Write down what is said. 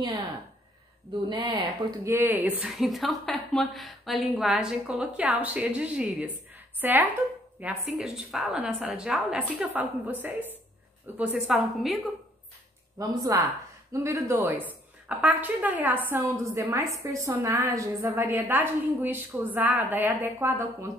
Do, né, português. Então é uma linguagem coloquial cheia de gírias, certo? É assim que a gente fala na sala de aula? É assim que eu falo com vocês? Vocês falam comigo? Vamos lá. Número 2. A partir da reação dos demais personagens, a variedade linguística usada é adequada ao contexto?